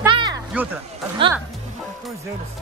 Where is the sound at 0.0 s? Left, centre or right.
Centre.